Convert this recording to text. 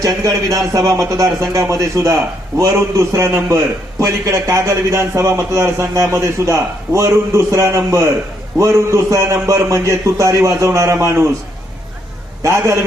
चंदगड विधानसभा मतदारसंघामध्ये सुद्धा वरून दुसरा नंबर, पलीकडे कागल विधानसभा मतदारसंघामध्ये सुद्धा वरून दुसरा नंबर. वरून दुसरा नंबर म्हणजे तुतारी वाजवणारा माणूस. कागल.